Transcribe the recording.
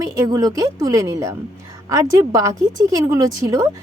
এগুলোকে তুলে নিলাম। আর যে বাকি চিকেনগুলো ছিল